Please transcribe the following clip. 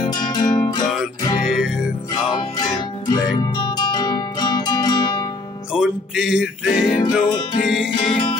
Von hier auf dem Fleck. Und die Sehnsucht, die ich